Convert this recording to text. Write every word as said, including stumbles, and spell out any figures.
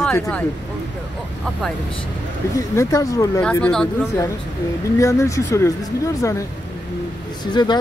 Hayır hayır. O, o apayrı bir şey. Peki ne tarz roller geliyor dediniz? Yazmadan duramıyorum çünkü. Yani e, bilmeyenler için soruyoruz. Biz biliyoruz hani size daha